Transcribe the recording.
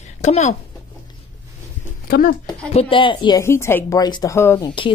Come on. Come on. Put that. Yeah, he take breaks to hug and kiss.